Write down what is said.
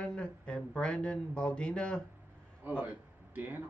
And Brandon Baldina. Oh, wait. Dan